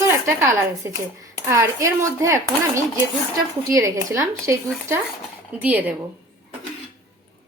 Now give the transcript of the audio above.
একটা কালার এসেছে। আর এর মধ্যে এখন আমি যে দুধটা ফুটিয়ে রেখেছিলাম সেই দুধটা দিয়ে দেব।